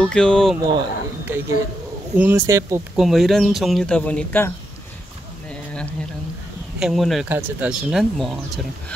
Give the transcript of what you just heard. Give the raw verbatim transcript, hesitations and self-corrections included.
도교 뭐 그러니까 이게 운세 뽑고 뭐 이런 종류다 보니까 네, 이런 행운을 가져다주는 뭐 저런.